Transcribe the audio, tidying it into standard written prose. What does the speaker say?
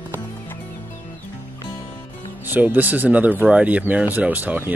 So this is another variety of marrons that I was talking